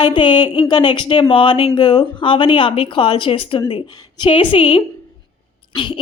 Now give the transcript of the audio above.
అయితే ఇంకా next day morning అవని అభి call చేస్తుంది. చేసి.